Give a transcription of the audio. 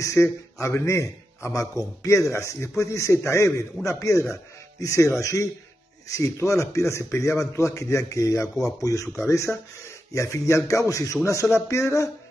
Dice Abné Amacón, piedras, y después dice Taeben, una piedra. Dice Rashi, sí, todas las piedras se peleaban, todas querían que Jacob apoye su cabeza, y al fin y al cabo se hizo una sola piedra.